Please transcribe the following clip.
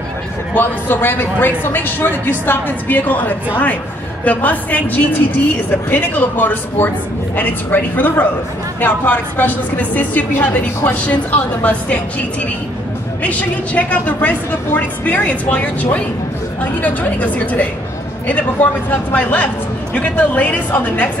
While the ceramic brakes will make sure that you stop this vehicle on a dime. The Mustang GTD is the pinnacle of motorsports, and it's ready for the road. Now, product specialists can assist you if you have any questions on the Mustang GTD. Make sure you check out the rest of the Ford experience while you're joining us here today. In the Performance Hub to my left, you get the latest on the next